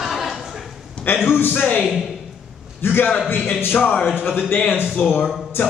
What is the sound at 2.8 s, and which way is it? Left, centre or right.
Speech, left.